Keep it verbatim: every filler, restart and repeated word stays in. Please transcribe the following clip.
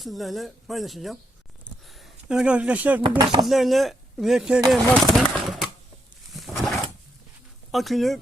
Sizlerle paylaşacağım. Evet arkadaşlar, bugün sizlerle V T R marka akülü.